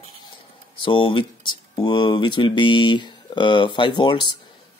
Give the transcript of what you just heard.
So which will be 5 volts.